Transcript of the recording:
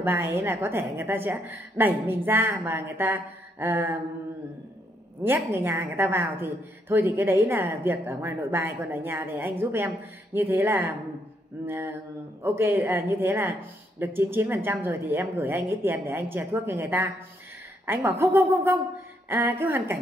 Bài ấy là có thể người ta sẽ đẩy mình ra mà người ta nhét người nhà người ta vào, thì thôi thì cái đấy là việc ở ngoài Nội Bài, còn ở nhà thì anh giúp em như thế là ok, như thế là được 99% rồi thì em gửi anh ít tiền để anh chè thuốc cho người ta. Anh bảo không không không không, cái hoàn cảnh.